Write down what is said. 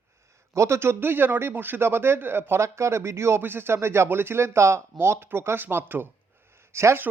গত 14ই জানুয়ারি মুর্শিদাবাদের ফরাক্কার বিডিও অফিসের সামনে যা বলেছিলেন তা মত প্রকাশ মাত্র। স্যার।